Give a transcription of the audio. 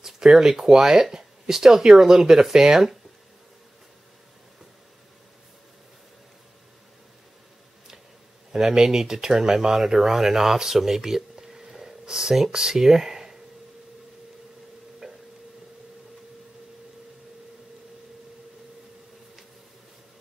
It's fairly quiet. You still hear a little bit of fan. And I may need to turn my monitor on and off, so maybe it syncs here.